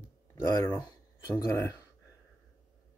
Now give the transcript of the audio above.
I don't know, some kind of